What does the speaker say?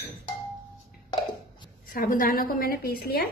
साबूदाना को मैंने पीस लिया।